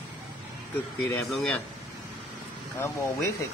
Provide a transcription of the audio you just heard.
Cực kỳ đẹp luôn nha. Đó, bồ biết thì.